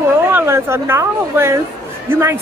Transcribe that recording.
Orleans or New Orleans, you might